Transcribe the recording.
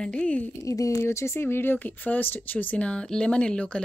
అండి. ఇది వచ్చేసి వీడియోకి ఫస్ట్ చూసిన lemon yellow colour.